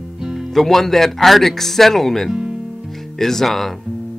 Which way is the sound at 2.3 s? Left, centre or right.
Right.